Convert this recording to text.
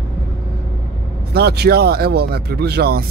Znači ja, evo me približavam.